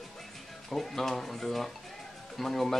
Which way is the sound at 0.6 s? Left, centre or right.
Centre.